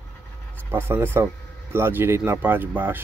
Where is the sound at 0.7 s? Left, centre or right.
Right.